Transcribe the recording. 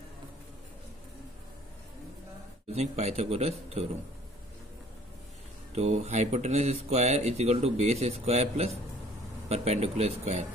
Using Pythagoras theorem. तो hypotenuse square is equal to base square plus perpendicular square.